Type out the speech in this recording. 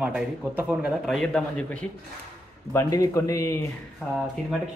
ఇది కొత్త ఫోన్ కదా, ట్రై చేద్దామని చెప్పేసి బండివి కొన్ని సినిమాటిక్.